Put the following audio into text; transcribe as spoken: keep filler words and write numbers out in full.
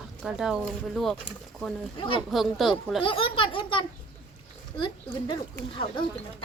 กระเดาลงไปลวกคนเลยลวกเฮิงเติบพู้นแหละ อื้นอื้นก่อนอื้นก่อน อื้นอื้นเด้อลูกอื้นเข่าเด้อจะมัน